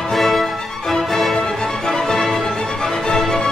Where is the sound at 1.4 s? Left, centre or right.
Left.